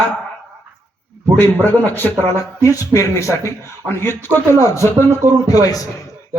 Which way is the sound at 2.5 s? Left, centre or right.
Left.